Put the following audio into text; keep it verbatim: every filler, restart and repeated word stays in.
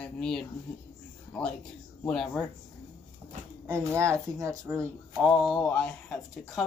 I needed, like, whatever. And yeah, I think that's really all I have to cover.